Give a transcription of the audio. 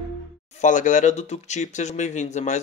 Fala galera do TukTip, sejam bem-vindos a mais